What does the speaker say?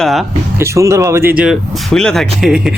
সুন্দরভাবে যে ফুলে থাকে।